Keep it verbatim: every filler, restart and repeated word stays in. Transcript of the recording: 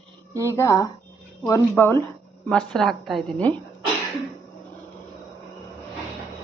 ಈಗ ಒಂದು ಬೌಲ್ ಮೊಸರು ಹಾಕ್ತಾಯಿದ್ದೀನಿ.